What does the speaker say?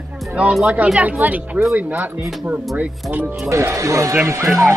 Now, like I mentioned, there's really not need for a brake on this layout. You want to demonstrate?